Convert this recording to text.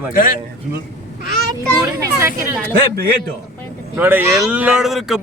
ನೋಡಿ, ಎಲ್ಲಿ ನೋಡಿದ್ರು.